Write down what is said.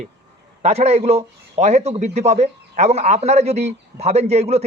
তাছাড়া এগুলো অহেতুক বৃদ্ধি পাবে এবং আপনারা যদি ভাবেন যে এগুলো